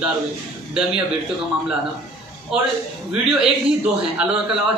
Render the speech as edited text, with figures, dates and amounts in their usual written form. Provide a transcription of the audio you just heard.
हुए डमी अभ्यर्थियों का मामला आना, और वीडियो एक नहीं दो हैं, अलवर के अलावा।